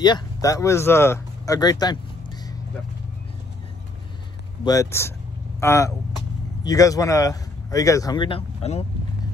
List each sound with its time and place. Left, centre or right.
0.0 s speech: centre
4.6 s speech: centre